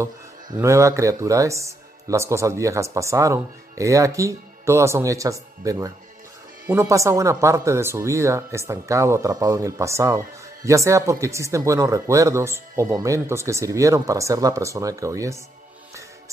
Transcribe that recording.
Nueva criatura es. Las cosas viejas pasaron, he aquí, todas son hechas de nuevo. Uno pasa buena parte de su vida estancado, atrapado en el pasado, ya sea porque existen buenos recuerdos o momentos que sirvieron para ser la persona que hoy es.